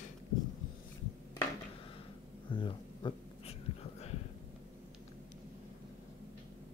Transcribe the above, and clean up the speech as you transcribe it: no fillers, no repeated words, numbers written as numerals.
Alors, hop, celui-là.